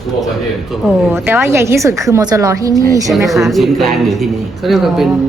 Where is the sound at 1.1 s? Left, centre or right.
Centre.